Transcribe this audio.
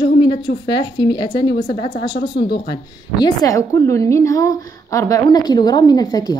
من التفاح في 217 صندوقا، يسع كل منها 40 كيلوغرام من الفاكهة.